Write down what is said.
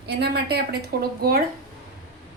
એના માટે આપણે થોડો ગોળ.